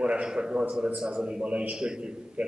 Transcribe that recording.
Forrásokat 85%-ban le is kötjük.